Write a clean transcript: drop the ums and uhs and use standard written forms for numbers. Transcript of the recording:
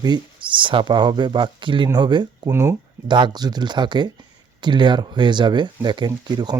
সাফা হবে বা ক্লিন হবে, কোনো দাগ যদি থাকে ক্লিয়ার হয়ে যাবে। দেখেন কীরকম।